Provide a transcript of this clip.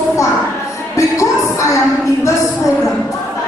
Far, because I am in this program.